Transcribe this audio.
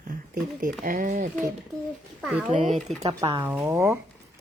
ติดติดเออติด ติด ติดเลยติดกระเป๋า